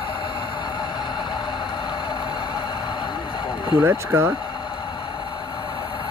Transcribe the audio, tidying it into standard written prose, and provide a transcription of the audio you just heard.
Kuleczka.